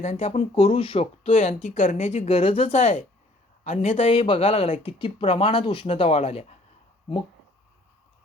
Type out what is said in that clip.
आणि ते आपण करू शकतोय आणि ती करण्याची गरजच आहे. अन्यथा हे बघायला लागलं आहे किती प्रमाणात उष्णता वाढाल्या. मग.